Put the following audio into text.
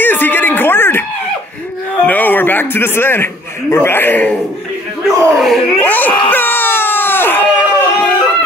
Is he getting cornered? No, we're back to this end. We're back. No! Oh, no!